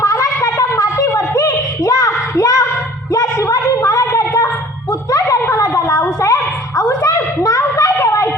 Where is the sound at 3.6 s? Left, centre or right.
Left.